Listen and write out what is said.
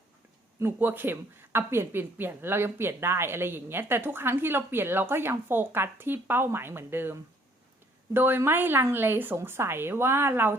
หนูกลัวเข็มอ่ะเปลี่ยนเปลี่ยนเปลี่ยนเรายังเปลี่ยนได้อะไรอย่างเงี้ย แต่ทุกครั้งที่เราเปลี่ยนเราก็ยังโฟกัสที่เป้าหมายเหมือนเดิม โดยไม่ลังเลสงสัยว่าเรา